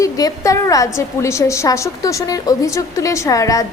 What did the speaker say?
গ্রেপ্তার ও রাজ্যে পুলিশের শাসক তোষণের অভিযোগ তুলে সারা রাজ্যে।